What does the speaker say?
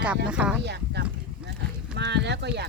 กลับนะคะ อยากกลับนะคะมาแล้วก็อยาก